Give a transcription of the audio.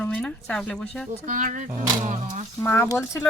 না চাপলে বসে আছে। মা বলছিল।